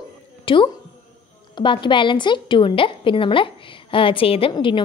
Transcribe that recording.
2, ബാക്കി ബാലൻസ് 2 ഉണ്ട്. പിന്നെ നമ്മൾ ഛേദം.